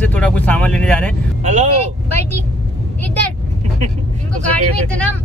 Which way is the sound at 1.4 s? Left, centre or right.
Centre.